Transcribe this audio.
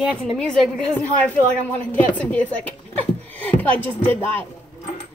Dancing to music because now I feel like I want to dance to music. Because I just did that.